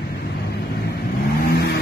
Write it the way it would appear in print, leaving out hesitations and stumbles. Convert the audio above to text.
(no speech)